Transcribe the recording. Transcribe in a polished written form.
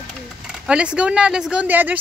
Oh, let's go na. Let's go on the other.